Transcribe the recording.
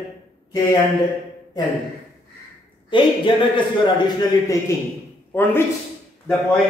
K and L. 8 generators you are additionally taking on which the point.